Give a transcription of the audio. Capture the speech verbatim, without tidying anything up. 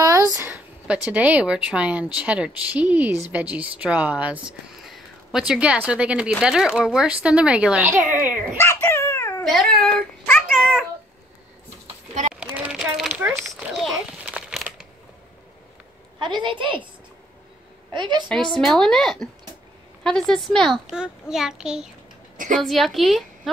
But today we're trying cheddar cheese veggie straws. What's your guess? Are they gonna be better or worse than the regular? Better! Better! Better! Better! But you're gonna try one first? Okay. Yeah. How do they taste? Are you just Are you smelling it? How does it smell? Mm, yucky. Smells yucky?